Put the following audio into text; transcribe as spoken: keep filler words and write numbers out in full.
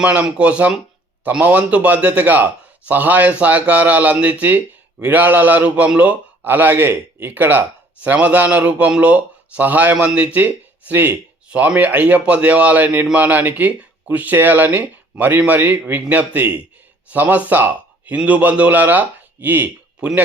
నిర్మాణం కోసం తమ వంతు బాధ్యతగా సహాయ సహకారాలు అందించి విరాళాల రూపంలో, అలాగే ఇక్కడ శ్రమదాన రూపంలో సహాయం అందించి శ్రీ స్వామి అయ్యప్ప దేవాలయ నిర్మాణానికి కృషి చేయాలని మరీ మరీ విజ్ఞప్తి. సమస్త హిందూ బంధువులారా, ఈ పుణ్య.